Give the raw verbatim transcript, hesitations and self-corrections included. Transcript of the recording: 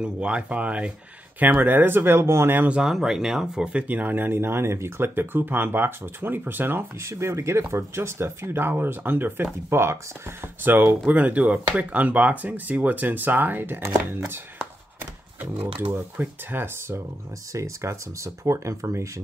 Wi-Fi camera that is available on Amazon right now for fifty-nine ninety-nine. And if you click the coupon box for twenty percent off, you should be able to get it for just a few dollars, under fifty bucks. So we're gonna do a quick unboxing, see what's inside, and then we'll do a quick test. So let's see, it's got some support information.